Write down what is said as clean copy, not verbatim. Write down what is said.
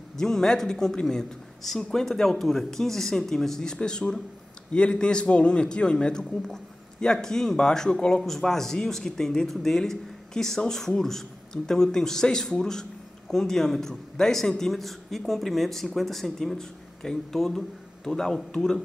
de 1 metro de comprimento, 50 de altura, 15 centímetros de espessura, e ele tem esse volume aqui, ó, em metro cúbico. E aqui embaixo eu coloco os vazios que tem dentro dele, que são os furos. Então eu tenho 6 furos com diâmetro 10 centímetros e comprimento 50 centímetros, que é em toda a altura.